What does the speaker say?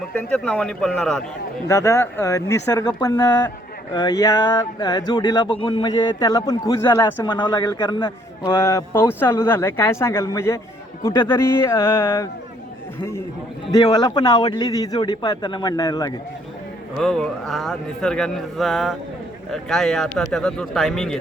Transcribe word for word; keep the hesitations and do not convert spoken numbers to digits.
मग त्यांच्याच नावाने पळणार आहात. दादा, अ, निसर्ग पण अ, या अ, जोडीला बघून म्हणजे त्याला पण खुश झाला असं म्हणावं लागेल, कारण अ, पाऊस चालू झालाय. काय सांगाल, म्हणजे कुठेतरी अ, देवाला पण आवडली ही जोडी पाहताना म्हणायला लागेल. हो हो, हा निसर्गाचा अ, काय आहे आता त्याचा जो टायमिंग आहे.